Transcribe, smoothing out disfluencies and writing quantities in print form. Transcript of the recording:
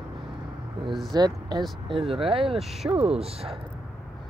ZS Israel shoes.